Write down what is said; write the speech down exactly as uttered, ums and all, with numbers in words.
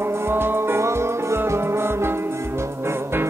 (no speech)